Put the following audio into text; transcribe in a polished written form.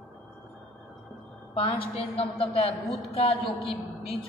Past tense का मतलब क्या है? भूतकाल, जो कि बीत।